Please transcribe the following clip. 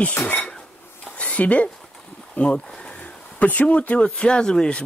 Ищешь в себе, вот. Почему ты вот связываешь?